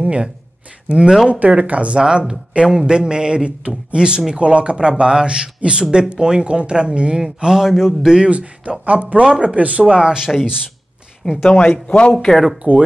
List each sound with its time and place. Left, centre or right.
0.0 s speech: right
1.3 s speech: right
2.0 s a man's voice: right
8.3 s speech: right
11.4 s speech: left
12.1 s speech: centre
12.7 s speech: right